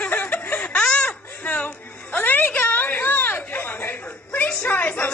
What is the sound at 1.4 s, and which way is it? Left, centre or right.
Music, left.